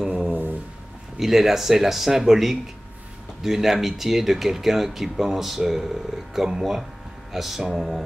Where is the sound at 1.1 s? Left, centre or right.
Centre.